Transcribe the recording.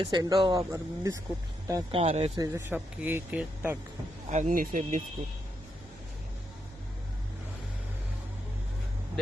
সেন্ডো আবার বিস্কুটটা কার আছে যে সব কেকের তাক আর নিচে বিস্কুট।